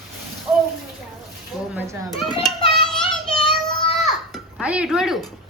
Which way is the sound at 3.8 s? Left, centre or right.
Centre.